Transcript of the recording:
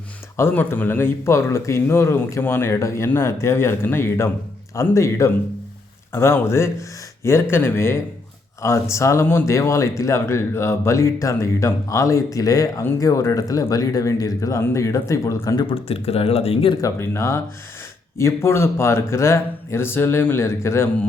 அது மட்டும் இல்லைங்க, இப்போ அவர்களுக்கு இன்னொரு முக்கியமான இடம் என்ன தேவையாக இருக்குன்னா இடம். அந்த இடம், அதாவது ஏற்கனவே சாலமோன் தேவாலயத்தில் அவர்கள் பலியிட்ட அந்த இடம், ஆலயத்திலே அங்கே ஒரு இடத்துல பலியிட வேண்டியிருக்கிறது. அந்த இடத்தை இப்பொழுது கண்டுபிடித்திருக்கிறார்கள். அது எங்கே இருக்குது அப்படின்னா, இப்பொழுது பார்க்கிற எருசலேமில் இருக்கிற